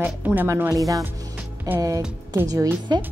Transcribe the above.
Es una manualidad que yo hice.